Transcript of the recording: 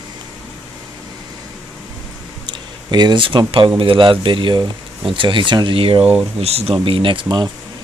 But yeah, this is probably gonna be the last video until he turns a year old, which is gonna be next month.